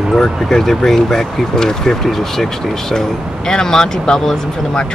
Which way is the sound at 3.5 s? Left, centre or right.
Centre.